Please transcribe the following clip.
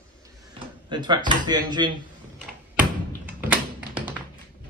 Then to access the engine,